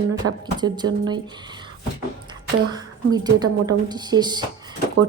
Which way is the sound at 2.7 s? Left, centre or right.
Centre.